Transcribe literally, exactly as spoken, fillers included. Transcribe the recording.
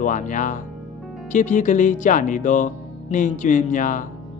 လွာများ ဖြည်းဖြည်းကလေးကျနေသောနှင်းကျွင်းများ။